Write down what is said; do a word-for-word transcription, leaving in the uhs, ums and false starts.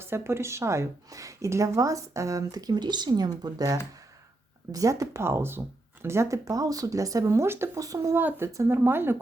Все порішаю. І для вас е, таким рішенням буде взяти паузу. Взяти паузу для себе. Можете посумувати, це нормально.